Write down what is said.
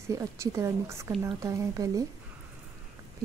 इसे अच्छी तरह मिक्स करना होता है पहले।